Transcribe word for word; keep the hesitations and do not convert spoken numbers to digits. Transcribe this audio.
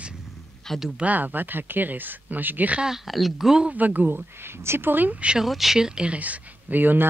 הדובה עבת הכרס משגיחה על גור וגור, ציפורים שרות שיר ערש, ויונה.